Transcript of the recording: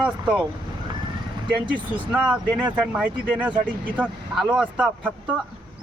कारणास्तव त्यांची सूचना देण्यासाठी, माहिती देण्यासाठी इथं आलो असता फक्त.